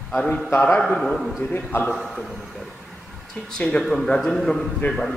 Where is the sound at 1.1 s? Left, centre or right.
Centre.